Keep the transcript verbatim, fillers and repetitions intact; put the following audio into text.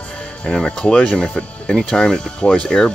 And in a collision, if it anytime it deploys airbags,